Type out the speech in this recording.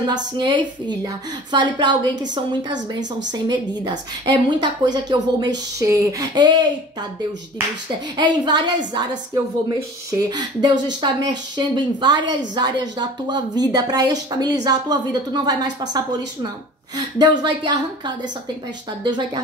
Assim: ei filha, fale para alguém que são muitas bênçãos sem medidas. É muita coisa que eu vou mexer. Eita Deus de mistério. É em várias áreas que eu vou mexer. Deus está mexendo em várias áreas da tua vida para estabilizar a tua vida. Tu não vai mais passar por isso, não. Deus vai te arrancar dessa tempestade. Deus vai te